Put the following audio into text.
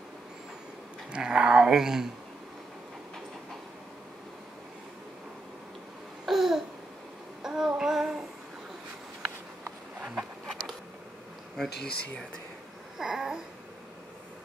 What do you see out there?